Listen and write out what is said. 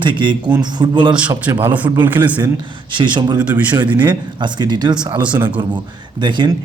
থেকে কোন ফুটবলার সবচেয়ে ভালো ফুটবল খেলেছেন সেই সম্পর্কিত বিষয় নিয়ে আজকে ডিটেলস আলোচনা করব। দেখেন।